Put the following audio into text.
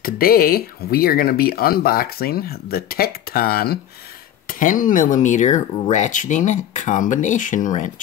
Today, we are going to be unboxing the Tekton 10mm ratcheting combination wrench.